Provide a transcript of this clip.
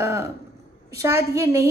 शायद ये नहीं।